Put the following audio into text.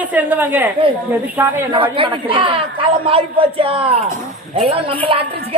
சேர்ந்தவங்க. எதுக்காக என்ன வழி மடக்குறீங்க? காலம் மாறி போச்சா, எல்லாம் நம்மள அட்ரஸ்.